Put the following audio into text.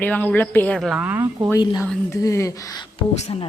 அப்படியே வாங்க உள்ளே போயிடலாம். கோயிலில் வந்து பூசை.